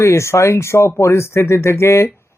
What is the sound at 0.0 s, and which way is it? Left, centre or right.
Speech, left.